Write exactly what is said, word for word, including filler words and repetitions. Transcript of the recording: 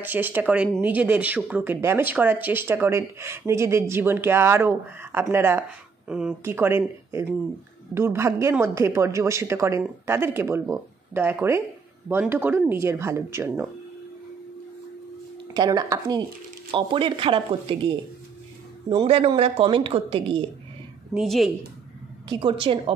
চেষ্টা করেন, নিজেদের শুক্রকে ড্যামেজ করার চেষ্টা করেন, নিজেদের জীবনকে আরও আপনারা কি করেন, দুর্ভাগ্যের মধ্যে পর্যবসিত করেন, তাদেরকে বলবো দয়া করে বন্ধ করুন নিজের ভালোর জন্য। কেননা আপনি অপরের খারাপ করতে গিয়ে, নোংরা নোংরা কমেন্ট করতে গিয়ে নিজেই কি করছেন?